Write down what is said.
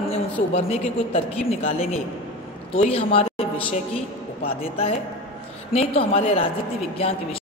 हमने उनसे उभरने की कोई तरकीब निकालेंगे तो ही हमारे विषय की उपादेयता है, नहीं तो हमारे राजनीति विज्ञान के विषय।